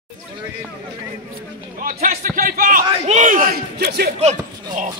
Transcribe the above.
Come on, test the keeper! Woo! Yes, yeah, go on. Oh.